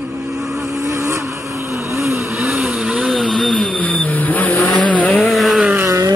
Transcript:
(no speech)